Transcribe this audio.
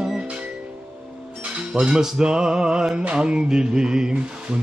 Pagmasdan ang dilim.